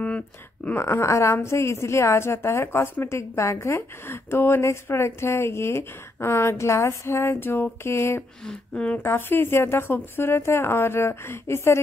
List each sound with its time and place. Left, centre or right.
0.7 s a woman's voice: left
8.5 s speech: centre
9.0 s a woman's voice: left